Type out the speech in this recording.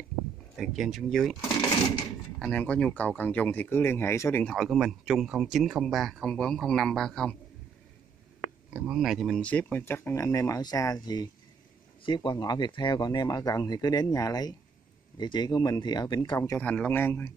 Từ trên xuống dưới. Anh em có nhu cầu cần dùng thì cứ liên hệ số điện thoại của mình, Trung 0903 040530. Cái món này thì mình ship, chắc anh em ở xa thì ship qua ngõ Viettel, còn anh em ở gần thì cứ đến nhà lấy. Địa chỉ của mình thì ở Vĩnh Công, Châu Thành, Long An thôi.